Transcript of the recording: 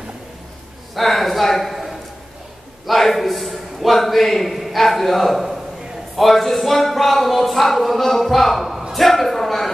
Sounds like life is one thing after the other. Or it's just one problem on top of another problem. Tell me if I'm right.